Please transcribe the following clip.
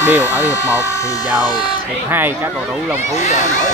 Đều ở hiệp 1 thì vào hiệp 2 các cầu thủ Long Phú đã.